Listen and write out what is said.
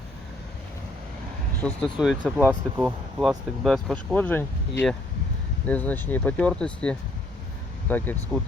Що стосується пластику, пластик без пошкоджень, є незначні потертості, так як скутер.